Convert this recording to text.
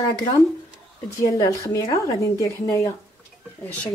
غرام ديال الخميره، غادي ندير هنايا 20.